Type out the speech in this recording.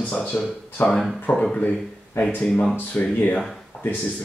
Such a time, probably 18 months to a year, this is the